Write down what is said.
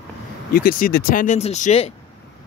You could see the tendons and shit.